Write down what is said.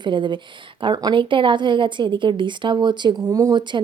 ফেলে দেবে, কারণ অনেকটাই রাত হয়ে গেছে, এদিকে ডিস্টার্ব হচ্ছে, ঘুমও হচ্ছে।